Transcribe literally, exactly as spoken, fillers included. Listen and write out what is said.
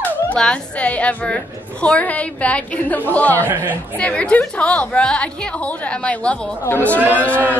Last day ever. Jorge back in the vlog. Sam, you're too tall, bruh. I can't hold it at my level. Go, Mister Meisner.